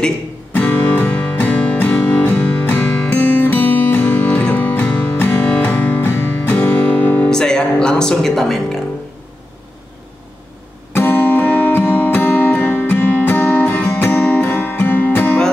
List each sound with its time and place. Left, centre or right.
0.5 s music: left
4.3 s music: centre
7.2 s music: centre
10.9 s music: left